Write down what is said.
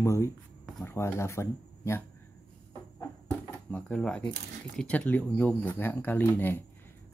Mới, mặt hoa da phấn nha. Mà cái loại cái chất liệu nhôm của cái hãng Kali này.